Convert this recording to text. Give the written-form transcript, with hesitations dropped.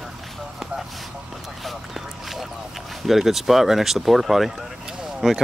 We got a good spot right next to the porta potty. And we come